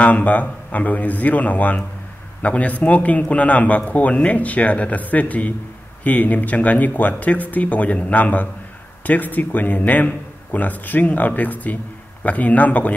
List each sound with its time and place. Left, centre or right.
0.0 s a man's voice: left